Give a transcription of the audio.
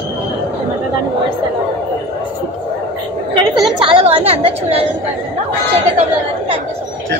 ఏమంటారు దాని వర్డ్స్ ఎలా? కానీ ఫిలిం చాలా బాగుంది, అందరు చూడాలని కోరుకుంటున్నా. శేఖర్ కమ్ముల గారికి thank you so much.